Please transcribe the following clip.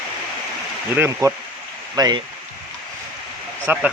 อย่าลืมกดไลค์ ซับส